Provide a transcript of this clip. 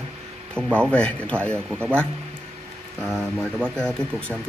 thông báo về điện thoại của các bác. Và mời các bác tiếp tục xem.